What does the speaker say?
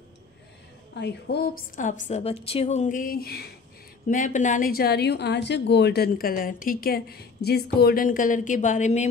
I hopes आप सब अच्छे होंगे। मैं बनाने जा रही हूँ आज गोल्डन कलर, ठीक है। जिस गोल्डन कलर के बारे में